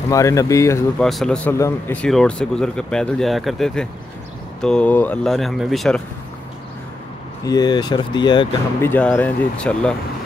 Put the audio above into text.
हमारे नबी हज़ूर पाक सल्लल्लाहु अलैहि वसल्लम इसी रोड से गुज़र के पैदल जाया करते थे, तो अल्लाह ने हमें भी शर्फ़ दिया है कि हम भी जा रहे हैं जी इंशाअल्लाह।